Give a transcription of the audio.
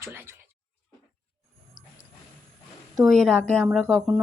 তো এর আগে আমরা কখনো।